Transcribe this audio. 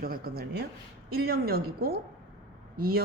들어갈 거 말이에요. 1영역이고 2.